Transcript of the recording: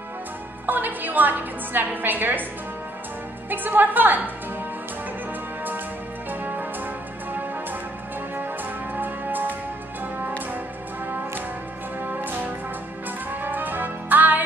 Oh, and if you want, you can snap your fingers. Makes it more fun. I